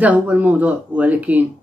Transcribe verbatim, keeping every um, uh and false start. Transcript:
هذا هو الموضوع، ولكن.